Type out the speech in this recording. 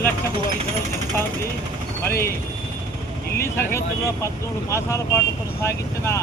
నిర్లక్ష్యం వహించడం జరుగుతూ ఉంది. మరి ఢిల్లీ సరిహద్దుల్లో 13 మాసాల పాటు కొనసాగించిన.